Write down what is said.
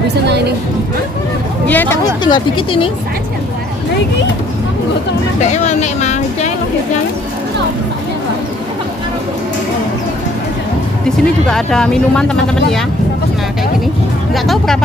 Bisa nah ini. Iya, tapi tinggal dikit ini. Di sini juga ada minuman teman-teman ya. Nah, kayak gini. Nggak tahu berapa.